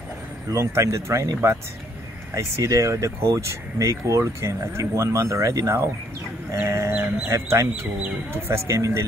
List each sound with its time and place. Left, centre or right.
0.5 s speech: right
1.2 s speech: right